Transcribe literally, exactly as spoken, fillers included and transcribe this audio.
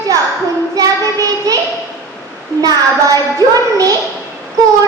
যখন যাবে বেজে, নাবার জন্যে।